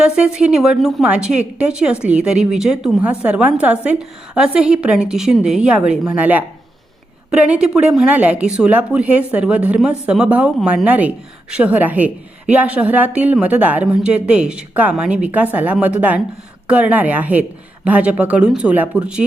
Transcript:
तसेच ही निवडणूक माझी एकट्याची असली तरी विजय तुम्हा सर्वांचा असेल, असेही प्रणिती शिंदे यावेळी म्हणाल्या. प्रणिती पुढे म्हणाल्या की सोलापूर हे सर्व धर्म समभाव मानणारे शहर आहे. या शहरातील मतदार म्हणजे देश, काम आणि विकासाला मतदान करणारे आहेत. भाजपकडून सोलापूरची.